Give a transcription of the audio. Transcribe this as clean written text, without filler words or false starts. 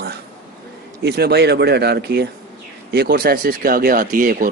इसमें भाई रबड़ हटा रखी है, एक और साइज इसके आगे आती है एक और।